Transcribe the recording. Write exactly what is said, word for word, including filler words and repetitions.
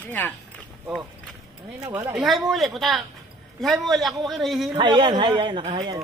Hindi nga. Oh. Kanina wala eh. Ihay mo ulit, puta. Ihay mo ulit. Ako nahihilo na ako. Hayan, hayan, nakahayan.